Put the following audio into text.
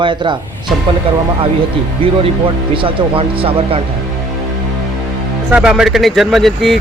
યાત્રા સંપન્ન કરવામાં આવી હતી. બ્યુરો રિપોર્ટ, વિશાલ ચૌહાણ, સાબરકાંઠા. સાહેબ આંબેડકરની જન્મજયંતિ.